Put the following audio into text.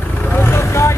What's up, guys?